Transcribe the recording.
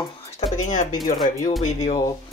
Esta pequeña video review, video.